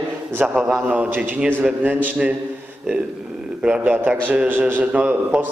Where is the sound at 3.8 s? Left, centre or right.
Right.